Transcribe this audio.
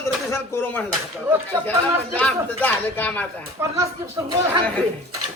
15 दिवसात करू म्हणला. रोजच्या 50 म्हणलं आमचं झालं काम आता. 50 दिवस रोज हाणतोय.